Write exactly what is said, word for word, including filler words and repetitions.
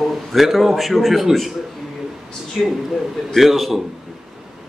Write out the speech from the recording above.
Это общий, общий случай. Сечение видны вот эти Безусловно.